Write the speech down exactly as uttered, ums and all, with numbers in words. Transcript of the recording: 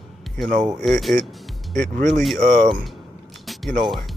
You know, it, it, it really, um, you know,